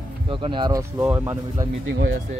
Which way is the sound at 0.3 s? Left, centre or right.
Right.